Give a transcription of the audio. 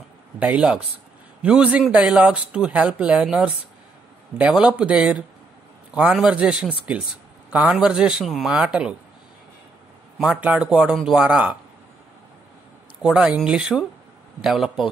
Dialogues. Using dialogues to help learners develop their conversation skills. Conversation, మాటలు మాట్లాడుకోవడం ద్వారా కూడా ఇంగ్లీషు డెవలప్ అవుతుంది.